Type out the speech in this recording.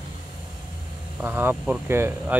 Ajá, porque hay